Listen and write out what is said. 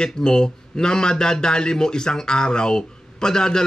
Mo na madadali mo isang araw, padadala.